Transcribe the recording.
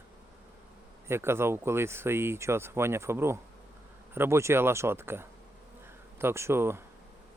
Як казав колись в свій час Ваня Фабро, робоча лошадка. Так що.